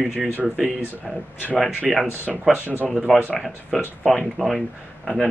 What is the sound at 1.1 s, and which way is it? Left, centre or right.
Speech, centre.